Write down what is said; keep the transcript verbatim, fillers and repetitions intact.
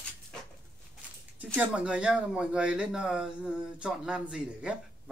Trước tiên mọi người nhá, mọi người lên uh, chọn lan gì để ghép.